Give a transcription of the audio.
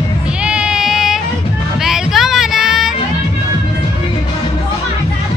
ये welcome Anand.